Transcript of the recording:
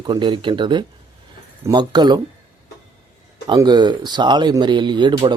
கொண்டிருக்கின்றது. மக்களும் அங்கு சாலை மறியலில் ஈடுபட.